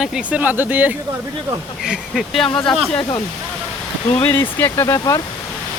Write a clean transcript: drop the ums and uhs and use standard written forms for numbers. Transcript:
অনেক রিস্কের মধ্যে দিয়ে আমরা যাচ্ছি এখন, খুবই রিস্কি একটা ব্যাপার।